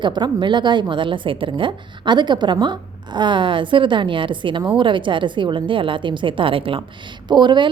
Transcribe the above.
அதுக்கப்புறம் மிளகாய் முதல்ல சேர்த்துருங்க. அதுக்கப்புறமா சிறுதானிய அரிசி, நம்ம ஊற வச்ச அரிசி உளுந்து எல்லாத்தையும் சேர்த்து அரைக்கலாம். இப்போ ஒருவேளை